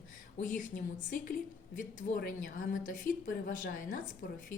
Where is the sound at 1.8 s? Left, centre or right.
Left.